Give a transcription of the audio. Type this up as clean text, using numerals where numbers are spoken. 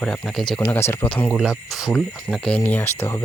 আপনাকে যে কোনো গাছের প্রথম গোলাপ ফুল আপনাকে নিয়ে আসতে হবে।